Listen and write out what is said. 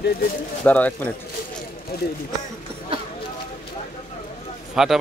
দাঁড়াও এক মিনিট। ফাটা।